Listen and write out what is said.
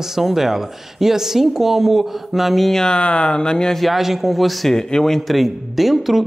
Dela. E assim como na minha viagem com você, eu entrei dentro